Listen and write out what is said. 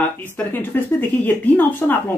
इस तरह के इंटरफेस पे देखिए ये तीन ऑप्शन आप लोगों